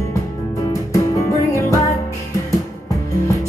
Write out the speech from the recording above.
Bringing back.